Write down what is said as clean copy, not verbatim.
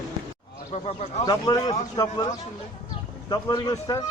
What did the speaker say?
Kitapları göster, kitapları. Kitapları göster.